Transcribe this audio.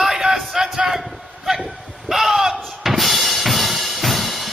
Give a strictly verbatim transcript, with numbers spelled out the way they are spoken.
Center, quick march!